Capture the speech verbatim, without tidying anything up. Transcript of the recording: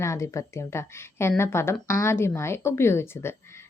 ജനാധിപത്യം ട്ടോ എന്ന പദം ആദ്യമായി ഉപയോഗിച്ചത്.